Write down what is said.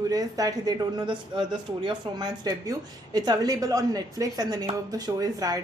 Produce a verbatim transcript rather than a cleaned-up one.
Curious that they don't know the, uh, the story of Romance Debut, it's available on Netflix and the name of the show is Ride.